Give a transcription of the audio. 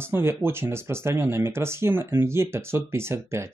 Основе очень распространенной микросхемы NE555.